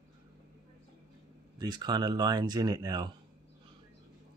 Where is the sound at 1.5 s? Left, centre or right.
Centre.